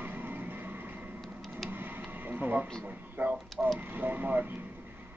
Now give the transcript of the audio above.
I'm fucking myself up so much.